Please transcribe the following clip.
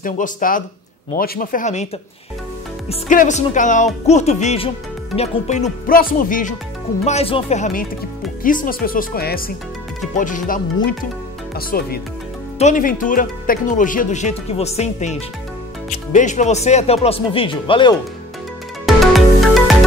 Tenham gostado, uma ótima ferramenta. Inscreva-se no canal, curta o vídeo, me acompanhe no próximo vídeo com mais uma ferramenta que pouquíssimas pessoas conhecem e que pode ajudar muito a sua vida. Tony Ventura, tecnologia do jeito que você entende. Beijo pra você, até o próximo vídeo. Valeu!